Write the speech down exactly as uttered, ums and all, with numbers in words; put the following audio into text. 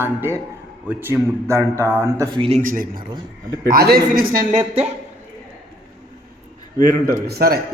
అంటే వచ్చి ముద్దంట అంత ఫీలింగ్స్ లేపినారు. అంటే అదే ఫీలింగ్స్ నేను లేపితే వేరుంటుంది. సరే.